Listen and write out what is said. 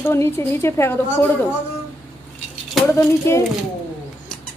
दो नीचे, नीचे फेंक दो, फोड़ दो, फोड़ दो नीचे।